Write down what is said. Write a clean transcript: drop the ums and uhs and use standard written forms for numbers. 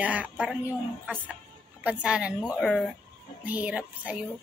Parang yung kapansanan mo or mahirap sa'yo.